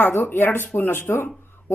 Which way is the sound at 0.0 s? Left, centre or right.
Left.